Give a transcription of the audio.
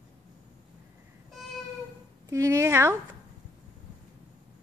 Do you need help?